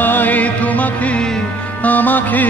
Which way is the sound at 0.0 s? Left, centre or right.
Left.